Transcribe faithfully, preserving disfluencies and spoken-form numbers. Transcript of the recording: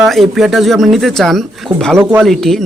এই পেয়ারটা যদি আপনি নিতে চান, খুব ভালো কোয়ালিটি।